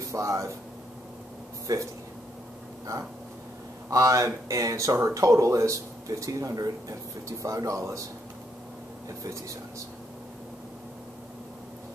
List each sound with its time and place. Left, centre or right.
0.0 s speech: right
1.7 s speech: right
3.9 s speech: right